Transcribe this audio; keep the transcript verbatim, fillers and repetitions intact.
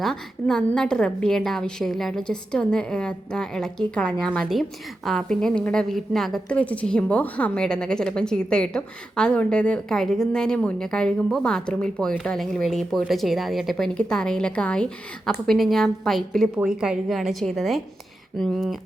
ഇത് നന്നായിട്ട് റബ്ബ് ചെയ്യേണ്ട ആവശ്യമില്ല കേട്ടോ, ജസ്റ്റ് ഒന്ന് ഇളക്കി കളഞ്ഞാൽ മതി. പിന്നെ നിങ്ങളുടെ വീട്ടിനകത്ത് വെച്ച് ചെയ്യുമ്പോൾ അമ്മയുടെ നിന്നൊക്കെ ചിലപ്പം ചീത്ത കിട്ടും. അതുകൊണ്ട് ഇത് കഴുകുന്നതിന് മുന്നേ, കഴുകുമ്പോൾ ബാത്റൂമിൽ പോയിട്ടോ അല്ലെങ്കിൽ വെളിയിൽ പോയിട്ടോ ചെയ്താൽ മതി കേട്ടോ. ഇപ്പോൾ എനിക്ക് തറയിലൊക്കെ ആയി, അപ്പോൾ പിന്നെ ഞാൻ പൈപ്പിൽ പോയി കഴുകുകയാണ് ചെയ്തത്.